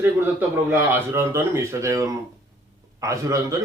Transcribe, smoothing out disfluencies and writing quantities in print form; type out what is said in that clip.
శ్రీ గురుదత్త ప్రభుల ఆశీర్వాదంతో, మీ ఇష్టదైవం ఆశీర్వాదంతో.